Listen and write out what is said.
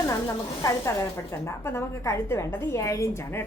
നമുക്ക് കഴുത്ത് അടയാളപ്പെടുത്തേണ്ട. അപ്പം നമുക്ക് കഴുത്ത് വേണ്ടത് 7 ഇഞ്ചാണ്.